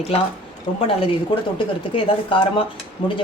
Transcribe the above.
ரொம்ப நல்லது. இது கூட தொட்டுக்கிறதுக்கு ஏதாவது காரமாக முடிஞ்ச.